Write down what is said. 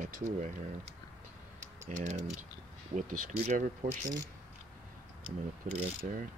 My tool right here, and with the screwdriver portion, I'm going to put it right there.